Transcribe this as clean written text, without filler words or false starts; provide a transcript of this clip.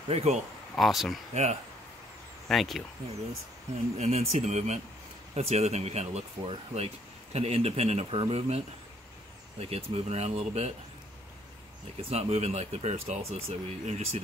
Very cool. Awesome. Yeah. Thank you. There it is. And then see the movement. That's the other thing we kind of look for. Like, kind of independent of her movement. Like, it's moving around a little bit. Like, it's not moving like the peristalsis that we... You just see